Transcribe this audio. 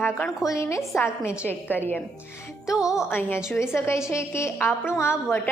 ઢાંકણ ખોલીને શાકને ચેક કરીએ તો અહીંયા જોઈ શકાય છે કે આપણું આ.